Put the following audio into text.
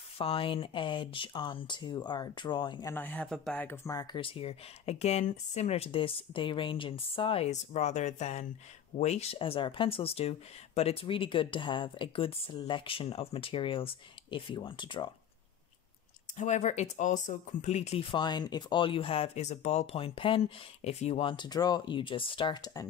Fine edge onto our drawing. And I have a bag of markers here. Again, similar to this, they range in size rather than weight as our pencils do, but it's really good to have a good selection of materials if you want to draw. However, it's also completely fine if all you have is a ballpoint pen. If you want to draw, you just start and